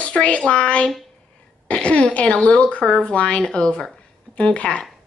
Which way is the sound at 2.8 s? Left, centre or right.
Centre.